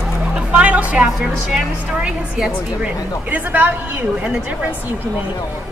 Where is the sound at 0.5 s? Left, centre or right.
Right.